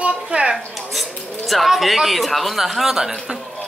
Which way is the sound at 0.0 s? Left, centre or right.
Right.